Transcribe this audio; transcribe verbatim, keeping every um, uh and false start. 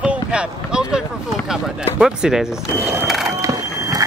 Full cab. I was going for a full cab right there. Whoopsie daisies.